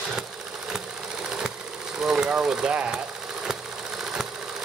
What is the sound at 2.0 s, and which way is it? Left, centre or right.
Engine, centre.